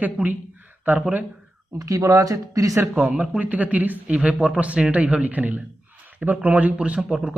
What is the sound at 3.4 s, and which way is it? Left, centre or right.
Speech, right.